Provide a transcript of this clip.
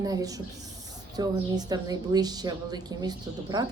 Навіть щоб з цього міста в найближче велике місто добратися.